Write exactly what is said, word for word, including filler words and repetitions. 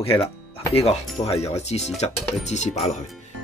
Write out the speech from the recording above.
OK 啦，呢個都係有個芝士汁，啲芝士擺落去。